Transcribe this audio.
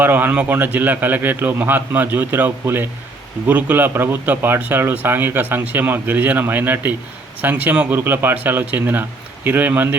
హన్మకొండ జిల్లా కలెక్టరేట్లో మహాత్మా జ్యోతిరావు పూలే గురుకుల ప్రభుత్వ పాఠశాలలు, సాంఘిక సంక్షేమ, గిరిజన, మైనార్టీ సంక్షేమ గురుకుల పాఠశాలకు చెందిన 20 మంది.